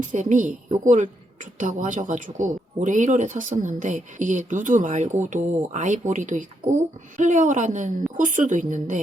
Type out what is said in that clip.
쌤이 요거를 좋다고 하셔가지고 올해 1월에 샀었는데 이게 누드 말고도 아이보리도 있고 플레어라는 호수도 있는데.